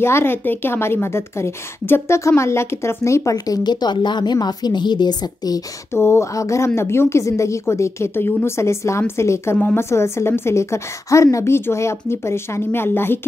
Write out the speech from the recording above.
तैयार रहते हैं कि हमारी मदद करे। जब तक हम अल्लाह की तरफ नहीं पलटेंगे तो अल्लाह हमें माफ़ी नहीं दे सकते। तो अगर हम नबियों की ज़िंदगी को देखें तो यूनुस अलैहिस्सलाम से लेकर मोहम्मद सल्लल्लाहु अलैहि वसल्लम से लेकर हर नबी जो है अपनी परेशानी में अल्लाह ही की।